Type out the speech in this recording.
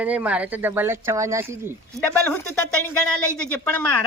નહીં, મારે તો ડબલ જ થવાના છે. ડબલ હું તું તો ત્રણ ગણા લઈ જજે, પણ મારા.